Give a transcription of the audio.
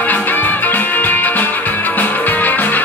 (no speech)